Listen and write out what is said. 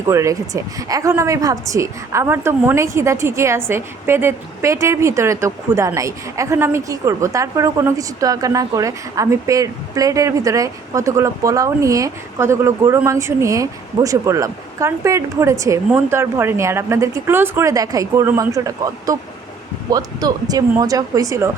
করে রেখেছে। এখন আমি ভাবছি, আমার তো মনে খিদা ঠিকই আছে, পেটের ভিতরে তো ক্ষুধা নাই, এখন আমি কি করব? তারপরেও কোনো কিছু তোয়াক্কা না করে আমি প্লেটের ভিতরে কতগুলো পোলাও নিয়ে, কতগুলো গরু মাংস নিয়ে বসে পড়লাম, কারণ পেট ভরেছে, মন তো আর ভরেনি। আর আপনাদেরকে ক্লোজ করে দেখাই গরু মাংসটা কত কত যে মজা হয়েছিল।